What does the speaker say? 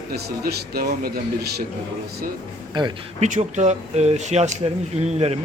Nesildir devam eden bir işletme burası. Evet. Birçok da siyasilerimiz, ünlülerimiz.